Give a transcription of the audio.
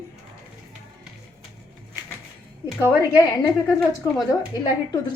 ಈ ಕವರಿಗೆ ಎಣ್ಣೆ ಬೇಕಾದರೂ ಹಚ್ಕೊಬೋದು, ಇಲ್ಲ ಹಿಟ್ಟು.